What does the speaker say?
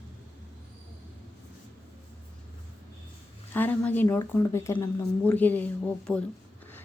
ಆರಾಮಾಗಿ ನೋಡ್ಕೊಂಡು ಬೇಕಾದ್ರೆ ನಮ್ಮ ನಮ್ಮೂರಿಗೆ ಹೋಗ್ಬೋದು.